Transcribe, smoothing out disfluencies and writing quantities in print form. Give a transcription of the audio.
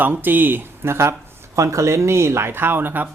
2G นะครับ concurrent นี่หลายเท่านะครับ